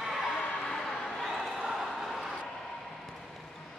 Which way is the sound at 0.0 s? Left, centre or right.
Centre.